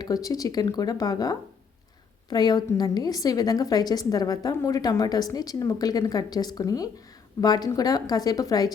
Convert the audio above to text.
వచ్చి చికెన్ కూడా బాగా ఫ్రై అవుతుందండి. సో ఈ విధంగా ఫ్రై చేసిన తర్వాత 3 టమాటోస్ని చిన్న ముక్కల కింద కట్ చేసుకుని వాటిని కూడా కాసేపు ఫ్రై.